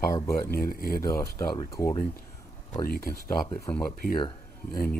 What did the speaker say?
Power button, it stops recording, or you can stop it from up here in